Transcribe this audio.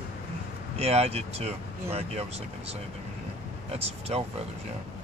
Yeah, I did too. Yeah. Quacky, I was thinking the same thing as you. That's tail feathers, yeah.